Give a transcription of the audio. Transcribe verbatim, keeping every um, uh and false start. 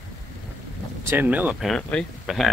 ten mil apparently, perhaps.